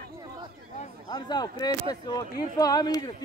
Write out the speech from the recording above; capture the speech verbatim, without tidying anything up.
Hamza, okrenite se ovdje. Irfan, ajmo igrati.